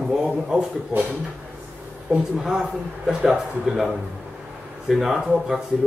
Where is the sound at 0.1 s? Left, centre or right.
Centre.